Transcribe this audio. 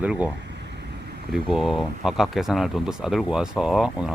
싸들고 그리고 밥값 계산할 돈도 싸들고 와서 오늘.